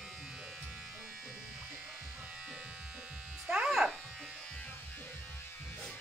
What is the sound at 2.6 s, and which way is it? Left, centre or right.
Electric shaver, right.